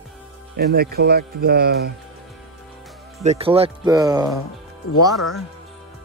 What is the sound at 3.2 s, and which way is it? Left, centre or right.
Speech, right.